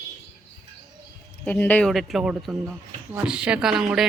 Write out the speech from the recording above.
ఎండ చూడు ఎట్లా కొడుతుందో. వర్షాకాలం కూడా.